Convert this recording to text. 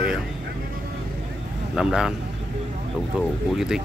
Nam Đàn, trúng thổ khu di tích.